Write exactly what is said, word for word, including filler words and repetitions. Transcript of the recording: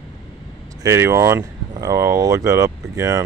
eighty-one. I'll look that up again.